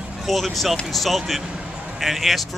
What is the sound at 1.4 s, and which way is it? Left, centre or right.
A man's voice, centre.